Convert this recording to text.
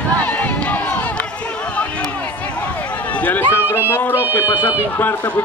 Di Alessandro Moro che è passato in quarta posizione.